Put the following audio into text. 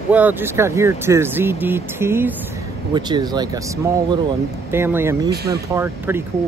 Well, just got here to ZDT's, which is like a small little family amusement park. Pretty cool